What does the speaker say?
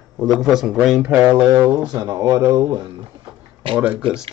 We're looking for some green parallels and an auto and all that good stuff.